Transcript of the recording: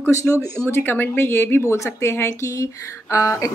कुछ लोग मुझे कमेंट में ये भी बोल सकते हैं कि